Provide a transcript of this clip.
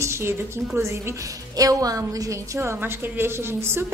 Vestido, que inclusive eu amo, gente, eu amo. Acho que ele deixa a gente super